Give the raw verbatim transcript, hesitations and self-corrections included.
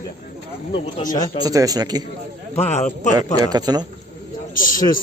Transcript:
No bo tam jest. Co to jaśniaki? Pa, pa, pa. Jak, jaka cena? Trzy.